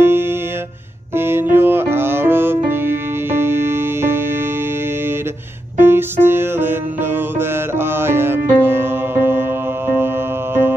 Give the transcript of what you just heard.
In your hour of need. Be still and know that I am God.